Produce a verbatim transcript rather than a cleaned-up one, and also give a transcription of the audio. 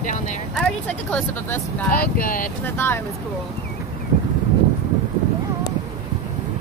Down there. I already took a close-up of this guy. Oh, good. Because I thought it was cool.